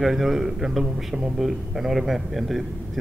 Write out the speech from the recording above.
കഴിഞ്ഞ 2-3 വർഷം മുമ്പ് മനോരമ എന്റെ.